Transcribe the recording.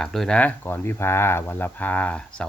ากด้วยนะกรวิภาวัลภาเสา